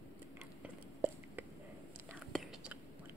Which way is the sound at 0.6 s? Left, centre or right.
Centre.